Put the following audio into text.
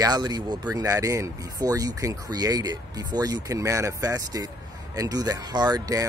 Reality will bring that in before you can create it, before you can manifest it and do the hard damn